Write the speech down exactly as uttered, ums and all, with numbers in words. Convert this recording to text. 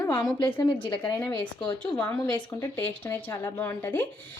వాము ప్లేస్లో మీరు జీలకర్ర అయినా వేసుకోవచ్చు. వాము వేసుకుంటే టేస్ట్ అనేది చాలా బాగుంటుంది.